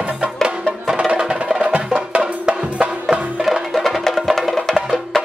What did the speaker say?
(no speech)